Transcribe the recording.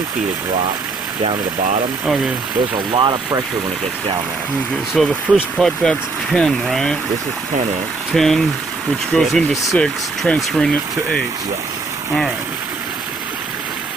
Feet of drop down to the bottom. Okay. There's a lot of pressure when it gets down there. Okay, so the first pipe, that's 10, right? This is 10 inch. 10, which goes into 6, transferring it to 8. Yes. All right.